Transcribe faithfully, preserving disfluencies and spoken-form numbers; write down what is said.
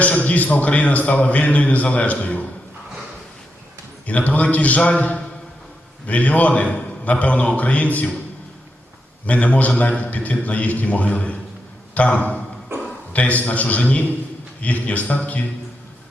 Щоб дійсно Україна стала вільною і незалежною. І, на превеликий жаль, мільйони, напевно, українців, ми не можемо навіть піти на їхні могили. Там, десь на чужині, їхні остатки.